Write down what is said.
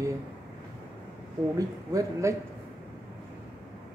Public Westlake.